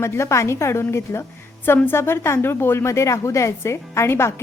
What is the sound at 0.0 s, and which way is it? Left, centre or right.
A woman's voice, left.